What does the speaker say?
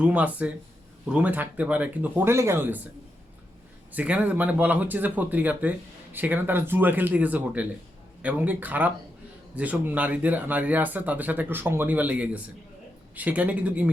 Room আছে, রুমে থাকতে পারে, কিন্তু হোটেলে কেন গেছে? সেখানে মানে বলা হচ্ছে যে পত্রিকাতে সেখানে তারা জুয়া খেলতে গেছে হোটেলে, এবং কি খারাপ যেসব নারীরা আছে তাদের সাথে একটু সঙ্গ নিবার লেগে গেছে, সেখানে কিন্তু।